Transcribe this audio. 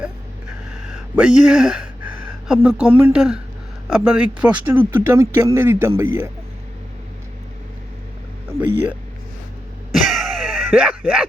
ভাইয়া আপনার কমেন্টার, আপনার এই প্রশ্নের উত্তরটা আমি কেমনে দিতাম ভাইয়া? ভাইয়া।